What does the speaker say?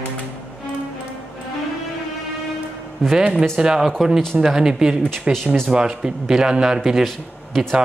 Ve mesela akorun içinde hani 1 3 5'imiz var. Bilenler bilir. Gitar.